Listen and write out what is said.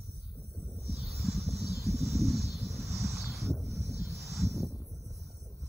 (no speech)